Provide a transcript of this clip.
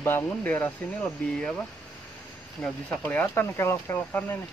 Bangun daerah sini lebih apa? Nggak bisa kelihatan kelok-kelokannya nih.